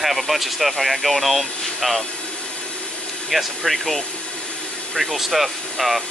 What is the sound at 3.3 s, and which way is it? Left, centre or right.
Speech, centre.